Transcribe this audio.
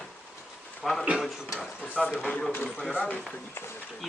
Пана Ковальчука з посади голови обласної ради. І